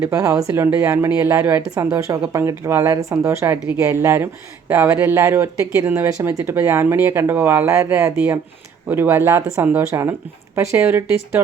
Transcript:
ഇപ്പോൾ ഹൗസിലുണ്ട് ജാൻമണി. എല്ലാവരുമായിട്ട് സന്തോഷമൊക്കെ പങ്കിട്ടിട്ട് വളരെ സന്തോഷമായിട്ടിരിക്കുക എല്ലാവരും. അവരെല്ലാവരും ഒറ്റയ്ക്കിരുന്ന് വിഷമിച്ചിട്ട് ഇപ്പോൾ ജാൻമണിയെ കണ്ടപ്പോൾ വളരെയധികം ഒരു വല്ലാത്ത സന്തോഷമാണ്. പക്ഷേ ഒരു ട്വിസ്റ്റ്.